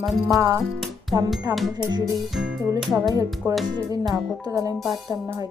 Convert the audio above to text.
আমার মা, ঠাম্মা শাশুড়ি এগুলো সবাই হেল্প করেছে। যদি না করতো তাহলে আমি পারতাম না হয়তো।